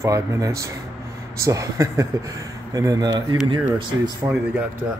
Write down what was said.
5 minutes. So, and then even here I see it's funny, they got